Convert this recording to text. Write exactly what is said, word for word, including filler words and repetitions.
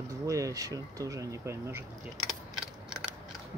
Двое еще тоже не поймешь где.